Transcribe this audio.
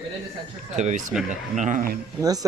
Tövbe bismillah. Нәрсә?